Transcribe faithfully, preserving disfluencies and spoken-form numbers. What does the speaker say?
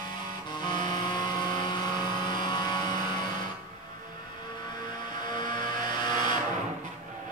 (no speech)